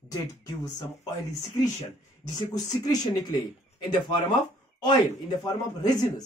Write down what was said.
That give some oily secretion, जिसे कुछ secretion निकले in the form of oil, in the form of resins.